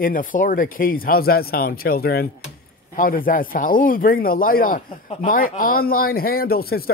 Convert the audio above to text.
In the Florida Keys. How's that sound, children? How does that sound? Ooh, bring the light on. My online handle since the